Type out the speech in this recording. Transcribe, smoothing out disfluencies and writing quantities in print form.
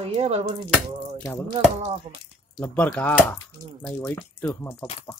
ये बराबर नहीं जो। क्या बोला? लब्बर का नहीं, वाइट पापा।